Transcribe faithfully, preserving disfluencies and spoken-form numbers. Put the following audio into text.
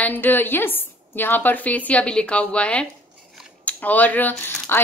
And yes, यहाँ पर fascia भी लिखा हुआ है और।